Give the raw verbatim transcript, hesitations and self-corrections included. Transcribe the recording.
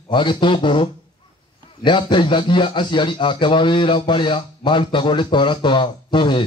Wa Gĩtũngũrũ. Nĩ ateithagia aciari ake mawĩra marĩa marutagwo nĩ twana twa tũhĩĩ.